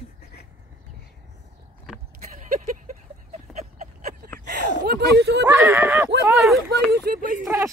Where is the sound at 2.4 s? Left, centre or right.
Right.